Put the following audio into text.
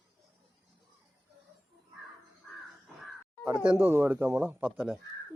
അടുത്ത എന്തോ എടുക്കാൻ പോണ പത്തല്ലേ?